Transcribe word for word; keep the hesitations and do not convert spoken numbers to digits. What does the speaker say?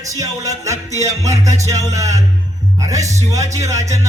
अवलाद लागतीय, मर्दाची अवलाद. अरे, शिवाजी राजांना.